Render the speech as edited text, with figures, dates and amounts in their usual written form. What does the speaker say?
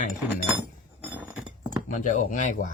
ายขึ้นนะครับ มันจะออกง่ายกว่า